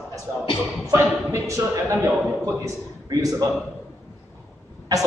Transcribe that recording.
as well. So try to make sure every time your code is reusable. As